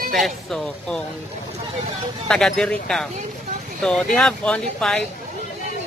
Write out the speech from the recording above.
Peso kung taga diri ka. So they have only five.